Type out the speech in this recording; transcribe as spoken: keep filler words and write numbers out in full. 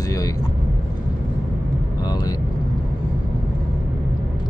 I, ali.